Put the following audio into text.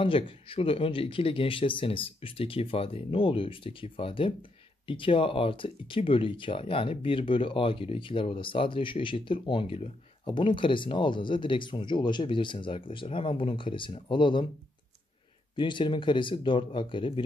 Ancak şurada önce 2 ile genişletseniz üstteki ifadeyi ne oluyor üstteki ifade? 2a artı 2 bölü 2a yani 1 bölü a geliyor. 2'ler orada sadeleşiyor, eşittir 10 geliyor. Bunun karesini aldığınızda direkt sonuca ulaşabilirsiniz arkadaşlar. Hemen bunun karesini alalım. Birinci terimin karesi 4a kare.